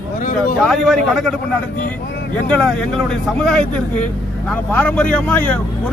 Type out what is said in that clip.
ஜாதிவாரி கணக்கெடுப்பு நடத்தி எங்களுடைய சமுதாயத்திற்கு நாங்கள் பாரம்பரியமாக.